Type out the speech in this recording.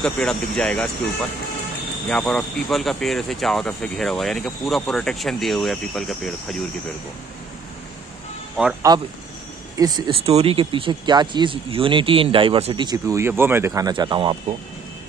का पेड़ अब दिख जाएगा इसके ऊपर यहाँ पर, और पीपल का पेड़ ऐसे चारों तरफ से घेरा हुआ है, यानी कि पूरा प्रोटेक्शन दिए हुए है पीपल का पेड़ खजूर के पेड़ को। और अब इस स्टोरी के पीछे क्या चीज़ unity in diversity छिपी हुई है वो मैं दिखाना चाहता हूँ आपको।